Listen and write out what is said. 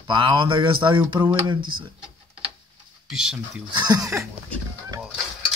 Pa onda ga stavi u prvu, jebem ti sve. Pišem ti u oči.